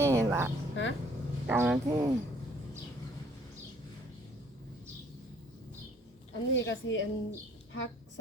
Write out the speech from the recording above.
ละ ฮะ 9 นาที อันนี้ก็สิอันพัก